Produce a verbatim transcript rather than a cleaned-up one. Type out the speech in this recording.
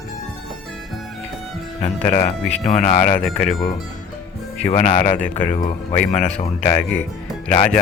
ನಂತರ ವಿಷ್ಣುವಿನ ಆರಾಧಕರಿಗೂ ಶಿವನ ಆರಾಧಕರಿಗೂ ವೈಮನಸ್ಸು ಉಂಟಾಗಿ ರಾಜ.